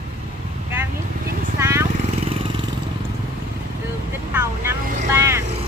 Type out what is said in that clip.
Cao nhất 96, đường kính bầu 53.